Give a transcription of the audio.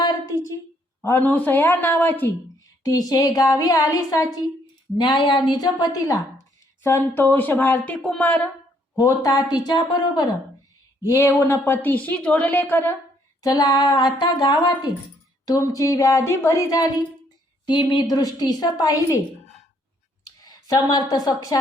भारतीची अनुसया नावाची, ती शेगावी आली साची न्याया निजपतीला. संतोष भारती कुमार होता तिच्या बरोबर, येऊन पतीशी जोडले कर. चला आता गावाते, तुमची व्याधी बरी झाली, ती मी दृष्टीस पाहिले. समर्थ.